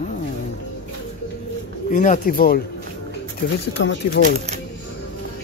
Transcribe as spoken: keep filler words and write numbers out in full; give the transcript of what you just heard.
הנה הטבעול. תראו איזה כמה טבעול.